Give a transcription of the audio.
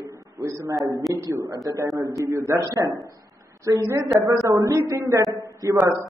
Which I will meet you, at the time I will give you darshan. So he said that was the only thing that he was